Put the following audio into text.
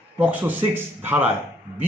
POCSO 6 ধারায়।